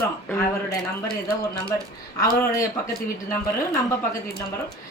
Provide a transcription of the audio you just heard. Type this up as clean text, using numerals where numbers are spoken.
அவருடைய நம்பர் ஏதோ ஒரு நம்பர், அவருடைய பக்கத்து வீட்டு நம்பரும் நம்ம பக்கத்து வீட்டு நம்பரும்.